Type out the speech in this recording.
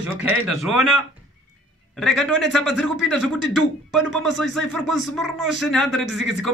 Okay, ndazviona. Rega ndione tsamba dziri kupinda zvekuti dhu pano pamasaisai frequency motion 106.